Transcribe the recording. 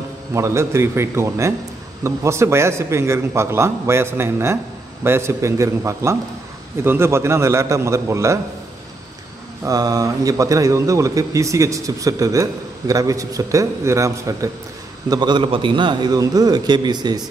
Model 3521. இந்த first bias chip எங்கே இருக்குன்னு பார்க்கலாம். பயாஸ்னால் என்ன, பயாஸ் சிப் எங்கே இருக்குன்னு பார்க்கலாம். இது வந்து பார்த்திங்கன்னா அந்த லேப்டாப் மதர் போர்டில் இங்கே பார்த்தீங்கன்னா இது வந்து உங்களுக்கு பிசிஹெச் சிப்செட்டு, இது கிராஃபிக் சிப்செட்டு, இது ரேம் ஸ்லாட்டு. இந்த பக்கத்தில் பார்த்தீங்கன்னா இது வந்து கேபிசிஐசி.